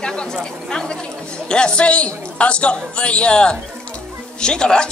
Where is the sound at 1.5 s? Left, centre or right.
Centre.